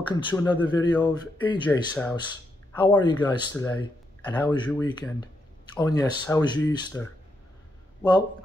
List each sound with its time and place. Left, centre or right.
0.1 s speech: centre
1.7 s speech: centre
2.8 s speech: centre